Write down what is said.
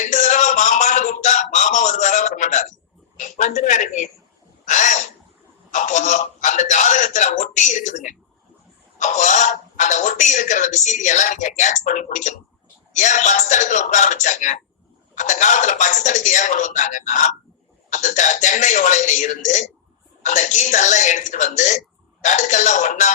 ரெண்டு தடவை மாமான்னு கூப்பிட்டா மாமா வருவாரா வரமாட்டாரு? வந்துருவாருங்க. அப்போ அந்த ஜாதகத்துல ஒட்டி இருக்குதுங்க. அப்போ அந்த ஒட்டி இருக்கிற விஷயத்தையெல்லாம் நீங்க கேட்ச் பண்ணி பிடிக்கணும். ஏன் பச்சை தடுக்குல உட்கார வச்சாங்க? அந்த காலத்துல பச்சை தடுக்கு ஏன் கொண்டு வந்தாங்கன்னா, அந்த தென்னை ஓலையில இருந்து அந்த கீத்தெல்லாம் எடுத்துட்டு வந்து தடுக்கெல்லாம் ஒன்னா.